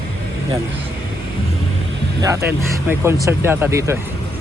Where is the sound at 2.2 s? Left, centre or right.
Centre.